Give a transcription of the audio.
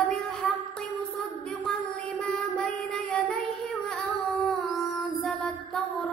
بالحق مصدقا لما بين يديه وأنزل التوراة.